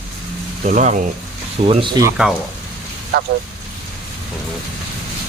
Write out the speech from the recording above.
ตัวร่อง049 ครับผม